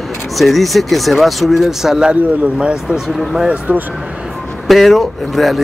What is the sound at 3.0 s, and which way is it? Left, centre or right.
Speech, centre.